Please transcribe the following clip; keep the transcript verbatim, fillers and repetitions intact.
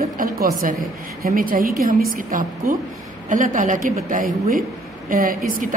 अल कौसर है। हमें चाहिए कि हम इस किताब को अल्लाह ताला के बताए हुए इस किताब।